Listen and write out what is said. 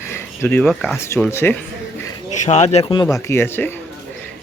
যদিও বা কাজ চলছে, সাজ এখনও বাকি আছে।